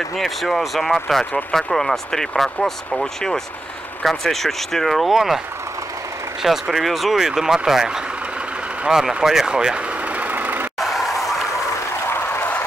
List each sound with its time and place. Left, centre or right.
0.2 s speech: centre
6.4 s speech: centre
9.2 s vehicle: centre; by 10.7 s right
10.8 s a sound: centre
12.1 s applause: left